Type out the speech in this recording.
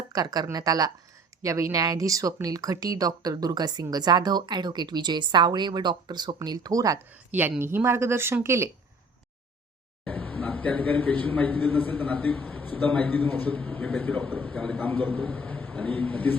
सत्कार करण्यात आला. यावेळी न्यायाधीश स्वप्नील खटी, डॉक्टर दुर्गासिंग जाधव, ॲडव्होकेट विजय सावळे व डॉक्टर स्वप्नील थोरात यांनीही मार्गदर्शन केले. त्या ठिकाणी पेशंट माहिती देत नसेल तर नातेवाईक सुद्धा माहिती देऊन औषध होमिओपॅथी डॉक्टर त्यामध्ये काम करतो आणि खटी.